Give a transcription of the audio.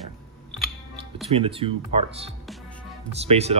Between the two parts and space it